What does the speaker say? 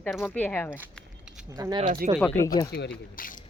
ખેતરમાં પે હવે. અને રસ્તો પકડી ગયો. પાછી વળી ગઈ.